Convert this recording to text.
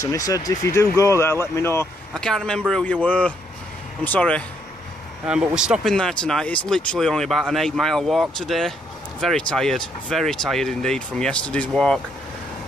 And he said, if you do go there, let me know. I can't remember who you were. I'm sorry. But we're stopping there tonight. It's literally only about an 8-mile walk today. Very tired indeed from yesterday's walk.